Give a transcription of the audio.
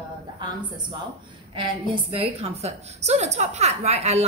the arms as well. And yes, very comfort. So the top part, right, I